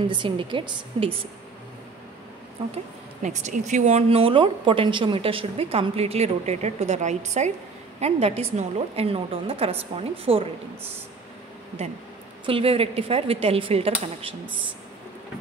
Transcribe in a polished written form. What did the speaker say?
This indicates DC. Okay. Next, if you want no load, potentiometer should be completely rotated to the right side, and that is no load, and note down the corresponding 4 readings. Then full wave rectifier with L filter connections.